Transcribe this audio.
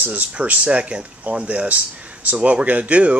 Per second on this. So what we're going to do